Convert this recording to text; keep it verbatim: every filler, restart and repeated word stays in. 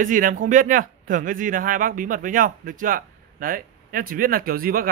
Cái gì là em không biết nhá. Thưởng cái gì là hai bác bí mật với nhau, được chưa ạ? Đấy, em chỉ biết là kiểu gì bác.